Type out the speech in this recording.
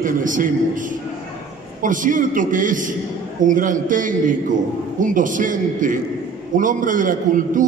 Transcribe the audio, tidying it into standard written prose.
Pertenecemos. Por cierto que es un gran técnico, un docente, un hombre de la cultura.